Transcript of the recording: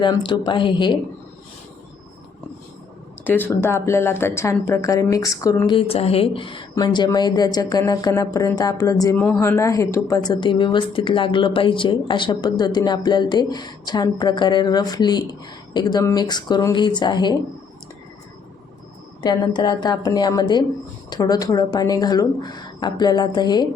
ग्राम तूप आहे हे. ते सुद्धा आपल्याला आता छान प्रकारे मिक्स करून घ्यायचं आहे. म्हणजे मैद्याच्या कणाकणापर्यंत आपलं जे मोहन आहे तुपाचं ते व्यवस्थित लागलं पाहिजे. अशा पद्धतीने आपल्याला ते छान प्रकारे रफली एकदम मिक्स करून घ्यायचं आहे. त्यानंतर आता आपण यामध्ये थोडं थोडं पाणी घालून आपल्याला आता हे.